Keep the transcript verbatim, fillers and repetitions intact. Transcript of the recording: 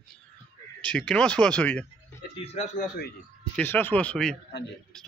ٹھیک، کنواں سوآ سوئی ہے؟ ایہہ تیسرا سوآ سوئی جی۔ تیسرا سوآ سوئی ہے۔ ہاں جی۔